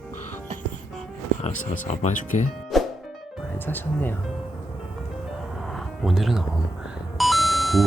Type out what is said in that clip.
알았어, 알았어. 아빠 해줄게. 많이 사셨네요. 오늘은.